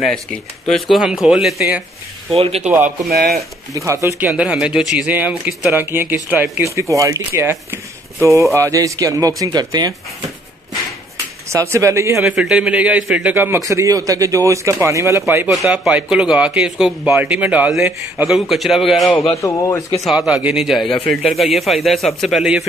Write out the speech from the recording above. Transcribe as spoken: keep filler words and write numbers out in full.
है इसकी। तो इसको हम खोल लेते हैं। खोल के तो आपको मैं दिखाता हूँ इसके अंदर हमें जो चीज़ें हैं वो किस तरह की हैं, किस टाइप की, उसकी क्वालिटी क्या है। तो आ जाए इसकी अनबॉक्सिंग करते हैं। सबसे पहले ये हमें फ़िल्टर मिलेगा। इस फिल्टर का मकसद ये होता है कि जो इसका पानी वाला पाइप होता है, पाइप को लगा के इसको बाल्टी में डाल दें, अगर कोई कचरा वगैरह होगा तो वो इसके साथ आगे नहीं जाएगा। फिल्टर का ये फ़ायदा है। सबसे पहले ये।